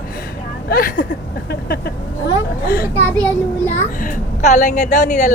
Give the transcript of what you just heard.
Mama, ano sabi ang Lula? Kala nga daw nila.